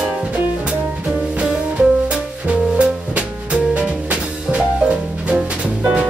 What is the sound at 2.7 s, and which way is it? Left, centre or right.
Music, right.